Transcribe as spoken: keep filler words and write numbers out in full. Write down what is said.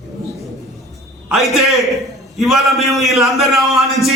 అయితే ఇవాళ మేము వీళ్ళందరినీ ఆహ్వానించి.